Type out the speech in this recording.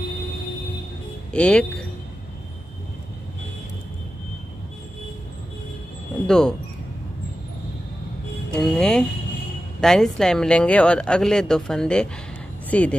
1 2, इन्हें दाहिनी सिलाई में लेंगे और अगले दो फंदे सीधे।